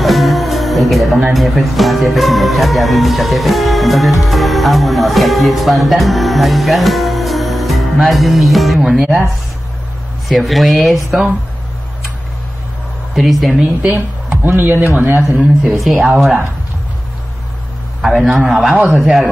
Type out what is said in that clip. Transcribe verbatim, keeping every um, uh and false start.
Página, el que le pongan Fs, más Fs en el chat, ya vi muchas Fs. Entonces, vámonos, que aquí espantan, Mariscal. Más de un millón de monedas. Se fue esto. Tristemente, un millón de monedas en un S B C. Ahora, a ver, no, no, no, vamos a hacer algo.